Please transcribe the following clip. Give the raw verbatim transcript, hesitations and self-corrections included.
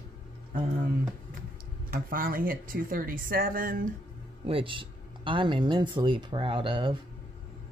Um, I finally hit two thirty-seven, which I'm immensely proud of.